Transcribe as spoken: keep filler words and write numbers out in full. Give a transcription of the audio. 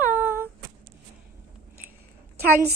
Kendisi.